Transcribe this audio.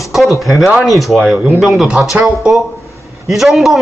스쿼드 대단히 좋아요. 용병도 다 채웠고 이 정도.